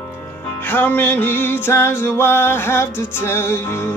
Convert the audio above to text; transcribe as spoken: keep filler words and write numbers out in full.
How many times do I have to tell you?